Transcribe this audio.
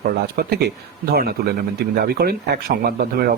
রাজপথ থেকে ধর্ণা তুলে নেবেন। তিনি দাবি করেন, এক সংবাদ মাধ্যমের।